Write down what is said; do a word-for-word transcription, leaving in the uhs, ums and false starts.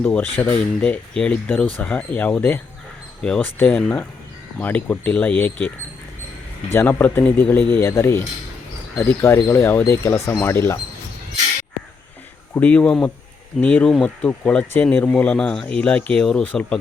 ವರ್ಷದ ಹಿಂದೆ ಹೇಳಿದ್ದರೂ ಸಹ ಯಾವುದೇ ವ್ಯವಸ್ಥೆಯನ್ನು ಮಾಡಿಕೊಟ್ಟಿಲ್ಲ ಏಕೆ? ಜನಪ್ರತಿನಿಧಿಗಳಿಗೆ ಹೆದರಿ ಅಧಿಕಾರಿಗಳು ಯಾವುದೇ ಕೆಲಸ ಮಾಡಿಲ್ಲ. ಕುಡಿಯುವ ಮತ್ತು ನೀರು ಮತ್ತು ಕೊಳಚೆ ನಿರ್ಮೂಲನಾ ಇಲಾಖೆಯವರು ಸ್ವಲ್ಪ.